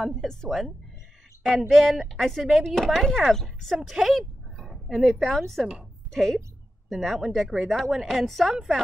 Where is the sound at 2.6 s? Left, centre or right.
Centre.